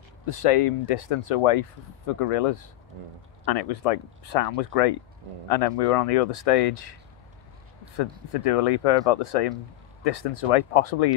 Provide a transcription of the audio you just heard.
The same distance away for Gorillaz, and it was like sound was great, and then we were on the other stage for Dua Lipa about the same distance away, possibly.